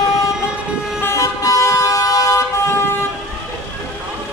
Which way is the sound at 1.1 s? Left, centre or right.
Left.